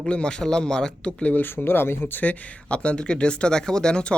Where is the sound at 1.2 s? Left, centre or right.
Left.